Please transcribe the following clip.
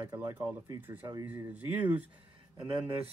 I like all the features, how easy it is to use. And then this